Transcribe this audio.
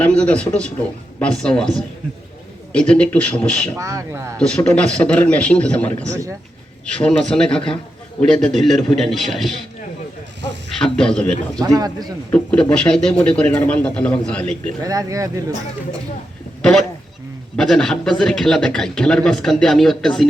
হারামজাদা ছোট ছোট বাচ্চাও আছে, এই জন্য একটু সমস্যা। তো ছোট বাচ্চা ধরার মেশিন আছে আমার কাছে, শোন আছে না কাকা, ওইটাতে ধরলে ফুটা নিঃশ্বাস, হাত দেওয়া যাবে না। যদি টুক করে বসাই দেয় মনে করেন আর মান্ধাতা নামাক যাওয়া লাগবে না। তোমার বাজান হাট বাজারে খেলা দেখাই, খেলার মাঝখান দিয়ে আমি একটা জিনিস।